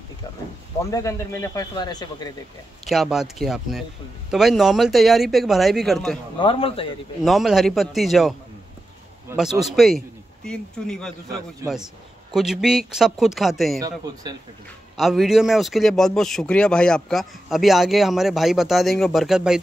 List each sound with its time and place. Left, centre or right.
0.8 s speech: centre
2.9 s speech: centre
6.3 s a man's voice: left
7.2 s speech: centre
13.7 s a man's voice: centre
15.0 s speech: centre